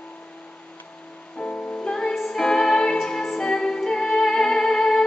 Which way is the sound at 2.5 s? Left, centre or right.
Centre.